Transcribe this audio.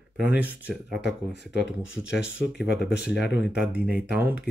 Per ogni attacco effettuato con successo che vada a bersagliare unità di Nighthaunt che